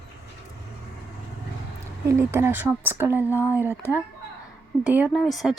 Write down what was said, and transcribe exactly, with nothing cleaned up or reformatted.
ಇಲ್ಲಿ ಈ ಥರ ಶಾಪ್ಸ್ಗಳೆಲ್ಲ ಇರುತ್ತೆ. ದೇವ್ರನ್ನ ವಿಸರ್ಜನೆ.